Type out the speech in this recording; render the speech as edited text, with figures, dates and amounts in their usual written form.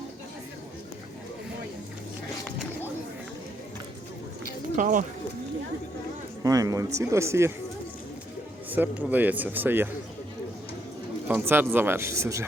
Кава. Ой, млинці досі є. Все продається, все є. Концерт завершився вже.